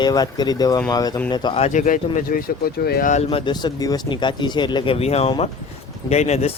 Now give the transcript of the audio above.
એ વાત કરી દેવામાં આવે તમને તો આ જે ગાય તમે જોઈ શકો છો એ હાલમાં 10ક દિવસની કાચી છે, એટલે કે વિહાવામાં ગાયને 10.